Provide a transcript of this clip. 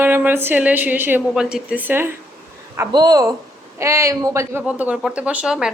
আর আমার ছেলে শুয়ে শুয়ে মোবাইল টিপতেছে। আব্বু, এই মোবাইল টিপা বন্ধ করে পড়তে বসো।